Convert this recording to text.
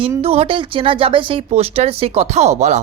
Hindu hotel চেনা যাবে সেই পোস্টারে সেই কথাও বলা।